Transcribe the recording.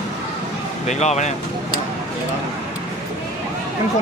เดี๋ยวอีกรอบไหมเนี่ย มันคน